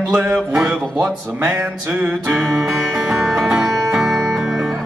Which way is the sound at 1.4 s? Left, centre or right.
Right.